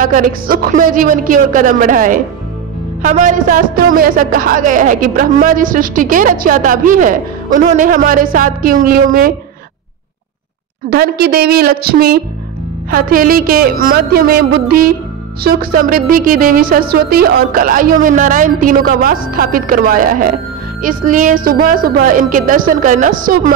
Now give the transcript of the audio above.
कर एक सुखमय जीवन की ओर कदम बढ़ाएं। हमारे शास्त्रों में ऐसा कहा गया है कि ब्रह्मा जी सृष्टि के रचयिता भी हैं। उन्होंने हमारे साथ की उंगलियों में धन की देवी लक्ष्मी, हथेली के मध्य में बुद्धि, सुख समृद्धि की देवी सरस्वती और कलाइयों में नारायण तीनों का वास स्थापित करवाया है। इसलिए सुबह सुबह इनके दर्शन करना शुभ।